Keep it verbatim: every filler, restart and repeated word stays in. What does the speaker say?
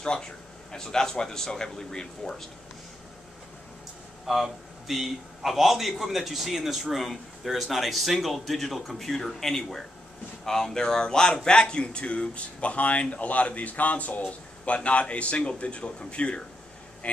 Structure. And so that's why they're so heavily reinforced. Uh, the, of all the equipment that you see in this room, there is not a single digital computer anywhere. Um, there are a lot of vacuum tubes behind a lot of these consoles, but not a single digital computer.